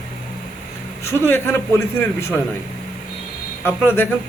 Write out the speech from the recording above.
শুধু এখানে পলিথিনের বিষয় নয়, আপনারা দেখেন।